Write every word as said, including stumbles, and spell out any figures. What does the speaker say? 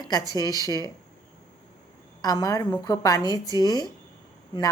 কাছে এসে আমার মুখপানে চেয়ে।